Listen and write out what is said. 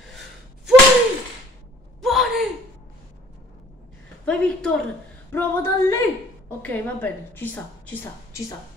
Fuori! Fuori! Vai Victor, prova da lì! Ok, va bene, ci sta, ci sta, ci sta.